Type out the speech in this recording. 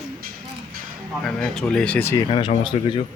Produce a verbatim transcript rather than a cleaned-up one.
এখানে চলে এসেছি, এখানে সমস্ত কিছু।